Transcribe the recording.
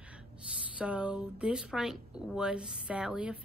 So this prank was sadly a